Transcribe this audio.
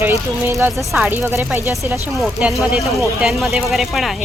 तुम्हाला जर साडी वगैरे पाहिजे असेल अशा मोत्यांमध्ये, तर मोत्यांमध्ये वगैरे पण आहे.